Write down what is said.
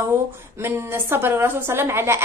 من صبر الرسول صلى الله عليه وسلم على.